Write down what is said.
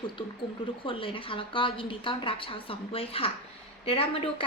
ตุลกุมทุกๆคนเลยนะคะ แล้วก็ยินดีต้อนรับชาวสองด้วยค่ะ เดี๋ยวเรามาดูกัน